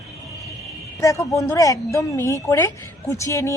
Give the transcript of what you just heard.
দেখো বন্ধুরা, একদম মিহি করে কুচিয়ে নিয়ে।